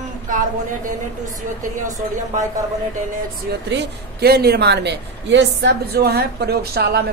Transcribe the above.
Carbonate Na2CO3 और sodium bicarbonate NaHCO3 के निर्माण में। ये सब जो है प्रयोगशाला में।